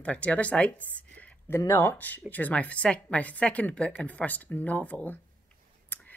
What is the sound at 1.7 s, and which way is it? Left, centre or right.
Speech, left.